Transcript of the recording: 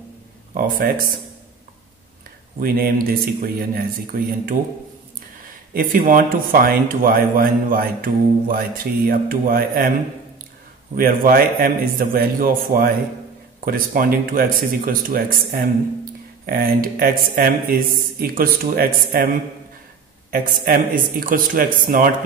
Of x. We name this equation as equation 2. If we want to find y1, y2, y3 up to ym, where ym is the value of y corresponding to x is equals to xm, and xm is equals to xm, xm is equals to x naught.